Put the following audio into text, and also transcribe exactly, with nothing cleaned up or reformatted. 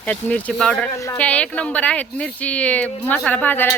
त्यात मिरची पावडर. ह्या एक नंबर आहेत मिरची मसाला भाजायला.